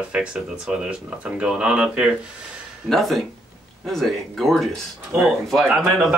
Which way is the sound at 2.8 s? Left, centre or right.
Centre.